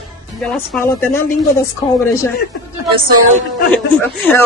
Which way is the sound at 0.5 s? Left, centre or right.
Centre.